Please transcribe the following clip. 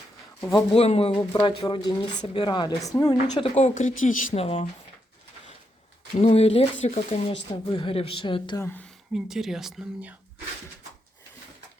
В обойму его брать вроде не собирались. Ну, ничего такого критичного. Ну, электрика, конечно, выгоревшая, это интересно мне.